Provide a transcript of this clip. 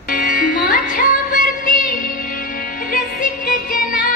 माझ्यावरती रसिक जना.